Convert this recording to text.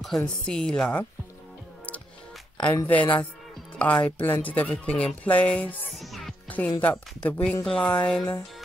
concealer. And then I blended everything in place, cleaned up the wing line.